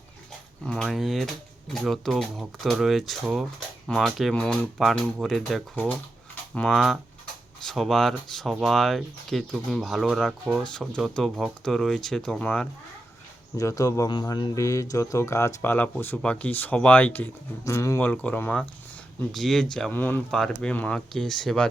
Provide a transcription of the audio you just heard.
মায়ের যত ভক্ত রয়েছ, মাকে মন প্রাণ ভরে দেখো। মা সবাইকে তুমি ভালো রাখো। যত ভক্ত রয়েছে তোমার, যত ব্রহ্মাণ্ডে যত গাছপালা পশু পাখি সবাইকে মঙ্গল করো মা। যে যেমন পারবে মাকে সেবা।